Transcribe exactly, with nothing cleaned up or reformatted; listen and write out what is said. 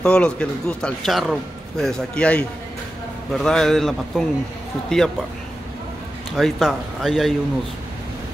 Todos los que les gusta el charro, pues aquí hay, ¿verdad? En la Matón, Jutiapa. Ahí está, ahí hay unos.